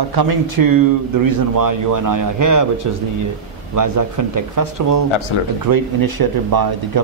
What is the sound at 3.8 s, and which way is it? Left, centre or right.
Speech, right.